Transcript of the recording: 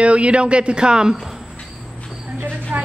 You don't get to come. I'm going to try.